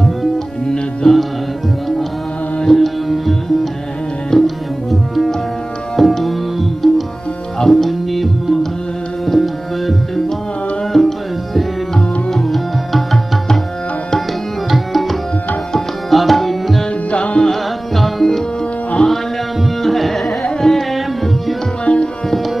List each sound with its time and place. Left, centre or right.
1.0 s music: centre
2.6 s music: centre
5.9 s music: centre
10.9 s tabla: centre
12.3 s music: centre
14.7 s tabla: centre
17.1 s music: left
17.5 s tabla: centre
19.8 s tabla: centre
21.8 s tabla: left